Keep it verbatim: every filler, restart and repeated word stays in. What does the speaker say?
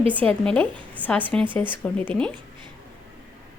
ಬಿಸಿ ಆದಮೇಲೆ ಸಾಸಿವೆನ ಸೇರಿಸ್ಕೊಂಡಿದ್ದೀನಿ.